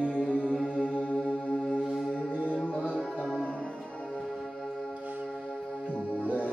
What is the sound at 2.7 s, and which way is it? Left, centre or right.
Music, left.